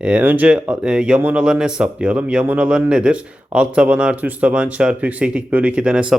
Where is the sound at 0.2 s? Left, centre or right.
Right.